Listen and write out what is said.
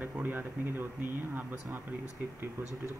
Code याद रखने की जरूरत नहीं है, आप बस वहाँ पर उसके रिपोजिटरी।